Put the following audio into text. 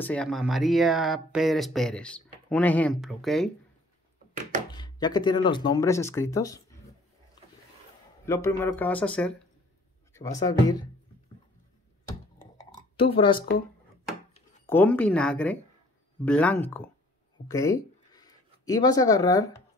Se llama María Pérez Pérez. Un ejemplo, ¿ok? Ya que tienes los nombres escritos, lo primero que vas a hacer es que vas a abrir tu frasco con vinagre blanco, ¿ok? Y vas a agarrar